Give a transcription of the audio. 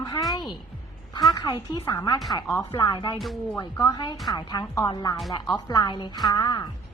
ให้ถ้าใครที่สามารถขายออฟไลน์ได้ด้วย ก็ให้ขายทั้งออนไลน์และออฟไลน์เลยค่ะ